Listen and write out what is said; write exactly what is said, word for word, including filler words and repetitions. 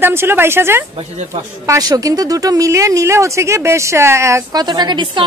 দাম ছিল বাইশ হাজার পাঁচশো, কিন্তু দুটো মিলিয়ে নিলে হচ্ছে গিয়ে বেশ কত টাকা ডিসকাউন্ট।